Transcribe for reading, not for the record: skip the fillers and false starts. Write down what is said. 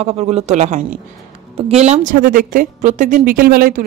কাপড়গুলো তোলা হয়নি। তো গেলাম ছাদে দেখতে, প্রত্যেকদিন বিকেলবেলায় তুলে।